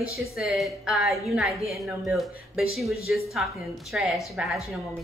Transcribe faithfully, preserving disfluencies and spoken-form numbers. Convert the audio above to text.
She said, uh, you're not getting no milk, but she was just talking trash about how she don't want me.